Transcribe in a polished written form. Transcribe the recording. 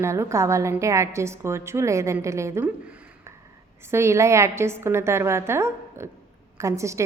కావాలంటే యాడ్ చేసుకోవచ్చు, లేదంటే లేదు. సో ఇలా యాడ్ చేసుకున్న తర్వాత కన్సిస్టెన్సీ.